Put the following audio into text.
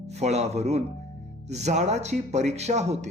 फळावरून झाडाची परीक्षा होते.